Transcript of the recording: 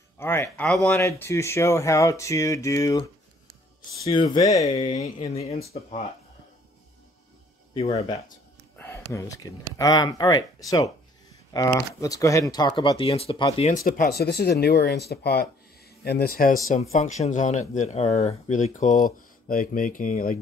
All right, I wanted to show how to do sous vide in the Instant Pot. Beware of bats. No, just kidding. All right, so let's go ahead and talk about the Instant Pot. The Instant Pot, so this is a newer Instant Pot, and this has some functions on it that are really cool, like making, like